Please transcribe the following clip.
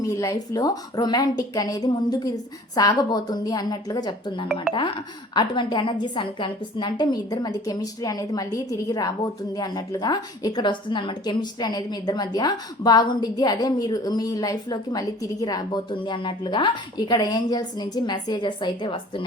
మీ లైఫ్లో రొమాంటిక్ అనేది ముందుకు సాగబోతుంది అన్నట్లుగా చెప్తుంది అనమాట. అటువంటి ఎనర్జీస్ అని కనిపిస్తుంది. అంటే మీ ఇద్దరి మధ్య కెమిస్ట్రీ అనేది మళ్ళీ తిరిగి రాబోతుంది అన్నట్లుగా ఇక్కడ వస్తుంది అనమాట. కెమిస్ట్రీ అనేది మీ ఇద్దరి మధ్య బాగుండిద్ది, అదే మీరు మీ లైఫ్లోకి మళ్ళీ తిరిగి రాబోతుంది అన్నట్లుగా ఇక్కడ ఏంజల్స్ నుంచి మెసేజెస్ అయితే వస్తున్నాయి.